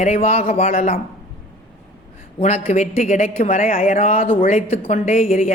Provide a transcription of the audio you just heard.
நிறைவாக வாழலாம். உனக்கு வெற்றி கிடைக்கும் வரை அயராது உழைத்து கொண்டே இரு.